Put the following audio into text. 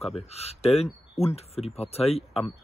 Stellen und für die Partei am